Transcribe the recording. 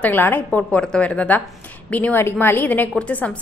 വാർത്തകളാണ് ഇപ്പോൾ പുറത്തുവരുന്നത്. ബിനു അടിമാലി ഇതിനെക്കുറിച്ച്.